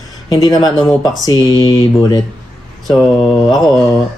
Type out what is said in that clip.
Hindi naman umupak si Bullet. So, ako,